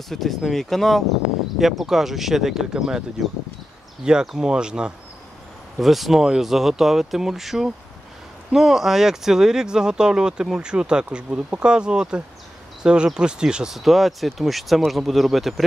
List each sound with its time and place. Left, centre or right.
0.1 s speech: centre
4.0 s speech: centre
5.8 s speech: centre
13.7 s speech: centre